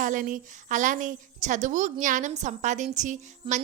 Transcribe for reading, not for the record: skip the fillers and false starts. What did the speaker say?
అలానే చదువు జ్ఞానం సంపాదించి.